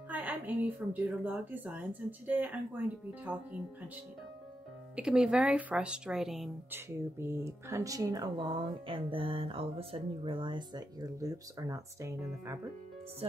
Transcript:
Hi, I'm Amy from Doodledog Designs, and today I'm going to be talking punch needle. It can be very frustrating to be punching along and then all of a sudden you realize that your loops are not staying in the fabric. So